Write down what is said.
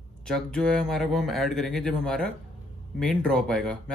चक जो है हमारा वो हम ऐड करेंगे जब हमारा मेन ड्रॉप आएगा। मैं